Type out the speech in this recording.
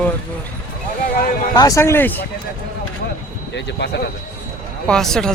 बर, काय सांगले? याचे 65,000. 65.